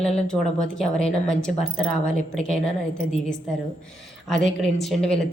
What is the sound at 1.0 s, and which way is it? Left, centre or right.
Speech, left.